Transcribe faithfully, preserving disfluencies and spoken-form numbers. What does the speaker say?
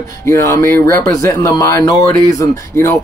You know what I mean? Representing the minorities and, you know,